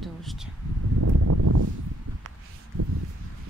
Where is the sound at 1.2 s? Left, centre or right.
Right.